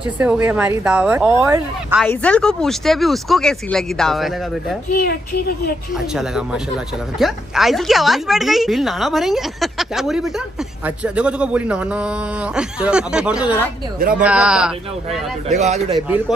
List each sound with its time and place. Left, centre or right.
0.2 s speech: centre
2.0 s speech: centre
4.9 s a woman's voice: left
7.2 s speech: centre
15.4 s a man's voice: right